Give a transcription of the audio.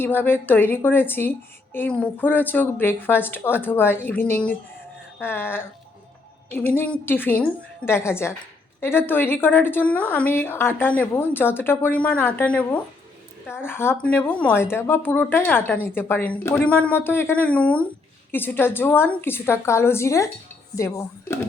কীভাবে তৈরি করেছি এই মুখরোচক ব্রেকফাস্ট অথবা ইভিনিং টিফিন দেখা যাক। এটা তৈরি করার জন্য আমি আটা নেব, যতটা পরিমাণ আটা নেব তার হাফ নেব ময়দা, বা পুরোটাই আটা নিতে পারেন। পরিমাণ মতো এখানে নুন, কিছুটা জোয়ান, কিছুটা কালো জিরে দেব।